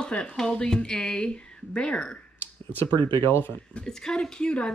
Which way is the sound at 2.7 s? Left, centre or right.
Left.